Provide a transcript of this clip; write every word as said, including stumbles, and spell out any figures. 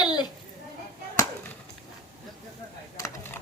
ले।